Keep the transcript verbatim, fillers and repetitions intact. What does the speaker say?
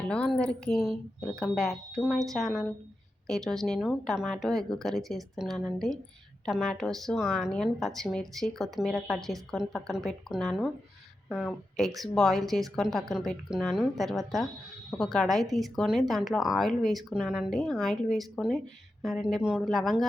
Hello అందరికీ, welcome back to my channel. ఈరోజు నేను tomato egg curry చేస్తున్నానండి. టమాటోస్, ఆనియన్, పచ్చిమిర్చి, కొత్తిమీర కట్ చేసుకొని పక్కన పెట్టుకున్నాను. ఎగ్స్ బాయిల్ చేసుకొని పక్కన పెట్టుకున్నాను. తర్వాత ఒక కడాయి తీసుకొని దాంట్లో ఆయిల్ వేసుకున్నానండి. ఆయిల్ వేసుకొని రెండు మూడు లవంగాలు.